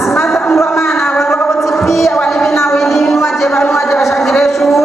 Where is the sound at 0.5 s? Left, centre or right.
Left.